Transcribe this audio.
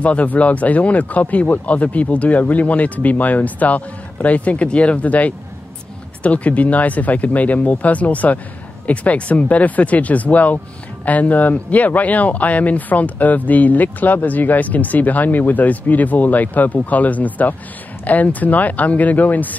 Other vlogs. I don't want to copy what other people do. I really want it to be my own style, but I think at the end of the day, still could be nice if I could make them more personal. So expect some better footage as well. And yeah, right now I am in front of the Lit Club, as you guys can see behind me, with those beautiful like purple colors and stuff. And tonight I'm gonna go and